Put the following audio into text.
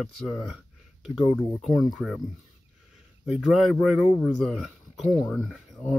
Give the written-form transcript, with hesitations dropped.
To go to a corncrib. They drive right over the corn.